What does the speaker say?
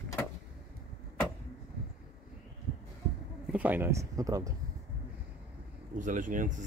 No fajna jest, naprawdę. Uzależniający.